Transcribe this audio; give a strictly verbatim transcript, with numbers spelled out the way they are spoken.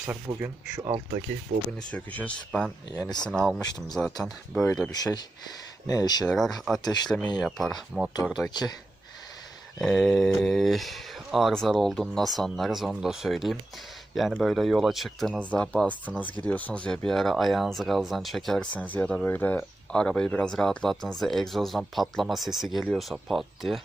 Bugün şu alttaki bobini sökeceğiz. Ben yenisini almıştım zaten. Böyle bir şey. Ne işe yarar? Ateşlemeyi yapar motordaki. Ee, arızalı olduğunu nasıl anlarız onu da söyleyeyim. Yani böyle yola çıktığınızda bastınız gidiyorsunuz ya, bir ara ayağınızı gazdan çekersiniz ya da böyle arabayı biraz rahatlattığınızda egzozdan patlama sesi geliyorsa pat diye.